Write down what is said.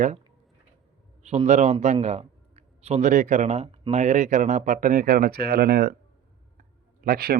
సుందరవంతంగా సుందరీకరణ, నగరీకరణ, పట్టణీకరణ చేయాలనే లక్ష్యం.